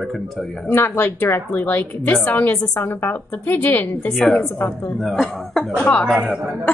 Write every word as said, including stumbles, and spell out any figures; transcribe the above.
I couldn't tell you how. Not like directly, like this No. song is a song about the pigeon. This Yeah, song is about the no, uh, no, that will not happen.